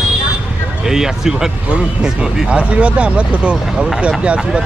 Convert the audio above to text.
এই আশীর্বাদ করুন। আশীর্বাদে আমরা ছোট, অবশ্যই আপনি আশীর্বাদ।